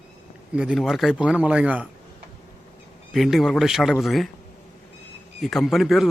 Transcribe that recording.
ఇంకా దీని వర్క్ అయిపోగానే మళ్ళీ ఇంకా పెయింటింగ్ వర్క్ కూడా స్టార్ట్ అయిపోతుంది. ఈ కంపెనీ పేరు.